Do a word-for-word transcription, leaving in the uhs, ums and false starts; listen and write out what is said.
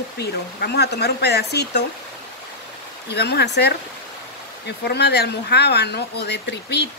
Suspiro. Vamos a tomar un pedacito y vamos a hacer en forma de almojábano o de tripita.